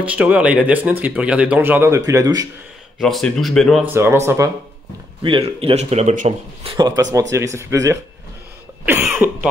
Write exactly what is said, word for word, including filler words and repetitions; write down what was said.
Watchtower, là, il a des fenêtres, il peut regarder dans le jardin depuis la douche. Genre, c'est douche baignoire, c'est vraiment sympa. Lui, il a, il a chopé la bonne chambre. On va pas se mentir, il s'est fait plaisir.